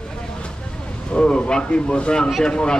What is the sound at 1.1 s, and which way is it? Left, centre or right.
Speech, left.